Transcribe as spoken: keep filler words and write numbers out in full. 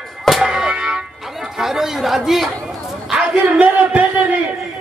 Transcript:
अरे ठहरो युवराज जी, आखिर मेरे बेटे ने।